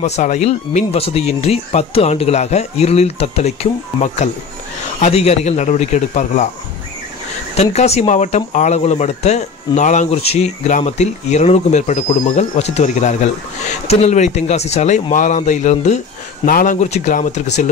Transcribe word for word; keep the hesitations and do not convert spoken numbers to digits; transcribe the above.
சாலையில் மின் வசதியின்றி பத்து ஆண்டுகளாக இருளில் தத்தளிக்கும் மக்கள், அதிகாரிகள் நடவடிக்கை எடுப்பார்களா? தென்காசி மாவட்டம் ஆலங்குளம் அடுத்த நாலாங்குறிச்சி கிராமத்தில் இருநூறுக்கும் மேற்பட்ட குடும்பங்கள் வசித்து வருகிறார்கள். திருநெல்வேலி தென்காசி சாலை மாராந்தையிலிருந்து நாலாங்குறிச்சி கிராமத்திற்கு செல்லும்.